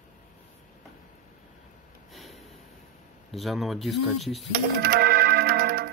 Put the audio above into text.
Заново диск очистить.